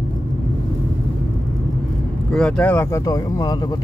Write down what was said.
Kyllä täällä kato, jumalauta, kun.